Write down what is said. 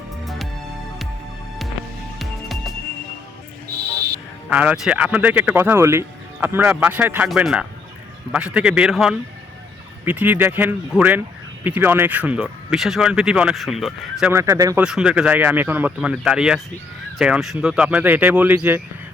আর হচ্ছে আপনাদেরকে একটা কথা বলি, আপনারা বাসায় থাকবেন না, বাসা থেকে বের হন, পৃথিবী দেখেন, ঘুরেন, পৃথিবী অনেক সুন্দর, বিশ্বাস করেন পৃথিবী অনেক সুন্দর। যেমন একটা দেখেন কত সুন্দর একটা জায়গায় আমি এখন বর্তমানে দাঁড়িয়ে আছি, জায়গা অনেক সুন্দর। তো আপনাদের এটাই বলি যে